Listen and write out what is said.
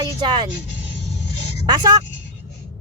Kayo dyan. Pasok!